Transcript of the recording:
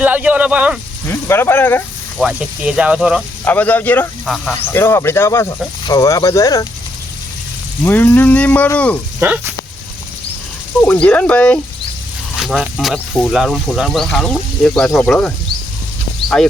લાવજો ને પણ. બરાબર હે. વાંચે તેજ આવે થોડો. આ બાજુ આવજે રો. હા. એનો હોબળી તાવ પાછો. હવે આ બાજુ આવે ને. હું એમને એમ નહીં મારું. હા, ઊંઝી ને ભાઈ. મેં ફૂલારું ફૂલારું બધું સારું. એક વાત હોભળો કે આ.